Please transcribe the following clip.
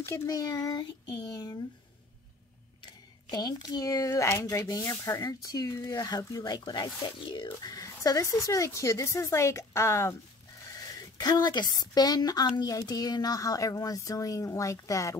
In there, and thank you. I enjoy being your partner too. I hope you like what I sent you. So this is really cute. This is like kind of like a spin on the idea, you know how everyone's doing like that.